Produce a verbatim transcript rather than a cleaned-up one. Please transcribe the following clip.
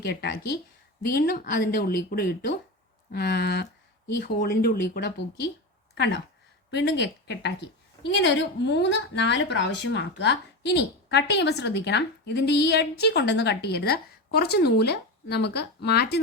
കെട്ടാക്കി. വീണ്ടും അതിന്റെ ഉള്ളിൽ കൂടെ ഇട്ടു, ഈ ഹോളിന്റെ ഉള്ളിൽ കൂടെ പൊക്കി, കണ്ടോ, വീണ്ടും കെട്ടാക്കി. ഇങ്ങനെ ഒരു മൂന്ന് നാല് പ്രാവശ്യം ആക്കുക. ഇനി കട്ട് ചെയ്യുമ്പോൾ ശ്രദ്ധിക്കണം, ഇതിന്റെ ഈ എഡ്ജി കൊണ്ടൊന്ന് കട്ട് ചെയ്യരുത്. കുറച്ച് നൂല് നമുക്ക് മാറ്റി.